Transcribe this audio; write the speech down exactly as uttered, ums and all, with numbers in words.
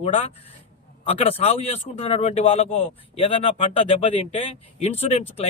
కూడా అక్కడ సాగు చేసుకుంటున్నటువంటి వాళ్ళకు ఏదైనా పంట దెబ్బతింటే ఇన్సూరెన్స్ క్లెయిమ్.